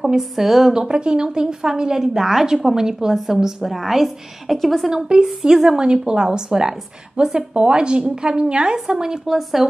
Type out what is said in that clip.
Começando ou para quem não tem familiaridade com a manipulação dos florais, é que você não precisa manipular os florais. Você pode encaminhar essa manipulação.